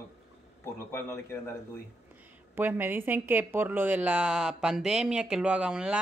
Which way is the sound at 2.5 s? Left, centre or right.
Centre.